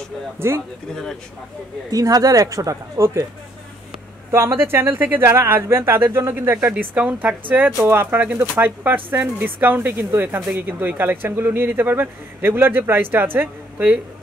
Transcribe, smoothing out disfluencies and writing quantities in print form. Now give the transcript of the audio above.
জি, 3100 টাকা। ওকে, তো আমাদের চ্যানেল থেকে যারা আসবেন তাদের জন্য কিন্তু একটা ডিসকাউন্ট থাকছে। তো আপনারা কিন্তু 5% ডিসকাউন্টে কিন্তু এখান থেকে কিন্তু এই কালেকশনগুলো নিয়ে নিতে পারবেন, রেগুলার যে প্রাইসটা আছে। তো এই